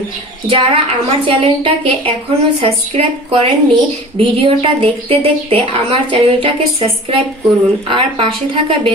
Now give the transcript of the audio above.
যারা আমার চ্যানেলটাকে এখনও সাবস্ক্রাইব করেননি, ভিডিওটা দেখতে দেখতে আমার চ্যানেলটাকে সাবস্ক্রাইব করুন আর পাশে থাকা।